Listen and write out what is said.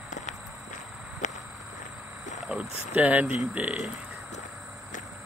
Outstanding day.